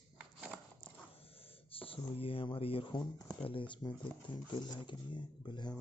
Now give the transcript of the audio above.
सो ये है हमारे ईयरफोन। पहले इसमें देखते हैं बिल है कि नहीं है। बिल है।